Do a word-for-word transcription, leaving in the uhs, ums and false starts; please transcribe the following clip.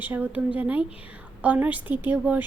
স্বাগতম জানাই। অনার্স তৃতীয় বর্ষ।